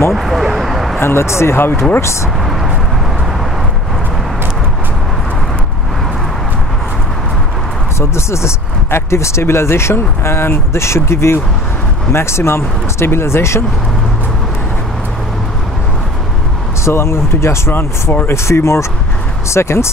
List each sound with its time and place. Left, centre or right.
0.1 s vehicle: centre
0.9 s speech: left
1.6 s speech: left
8.0 s speech: left
16.8 s speech: left